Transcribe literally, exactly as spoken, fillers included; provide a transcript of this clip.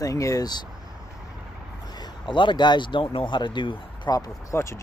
Thing is, a lot of guys don't know how to do proper clutch.